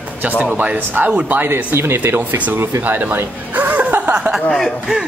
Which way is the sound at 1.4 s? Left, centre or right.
Right.